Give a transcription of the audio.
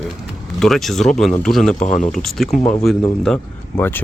До речі, зроблено дуже непогано. Тут стик видно, да? Бачимо.